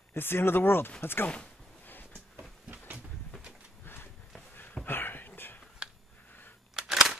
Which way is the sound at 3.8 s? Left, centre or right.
Left.